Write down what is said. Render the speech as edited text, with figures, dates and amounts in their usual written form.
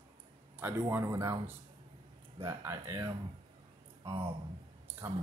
I do want to announce that I am coming.